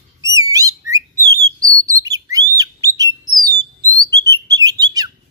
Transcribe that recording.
(no speech)